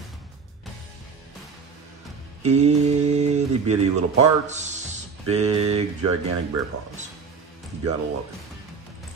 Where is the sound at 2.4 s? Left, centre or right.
Right.